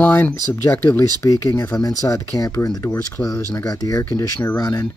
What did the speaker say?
Line, subjectively speaking, if I'm inside the camper and the door's closed and I got the air conditioner running,